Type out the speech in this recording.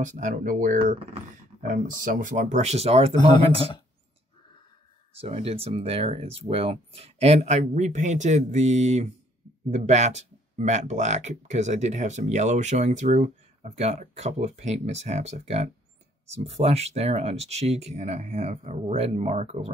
And I don't know where some of my brushes are at the moment. So I did some there as well. And I repainted the bat matte black because I did have some yellow showing through. I've got a couple of paint mishaps. I've got some flesh there on his cheek, and I have a red mark over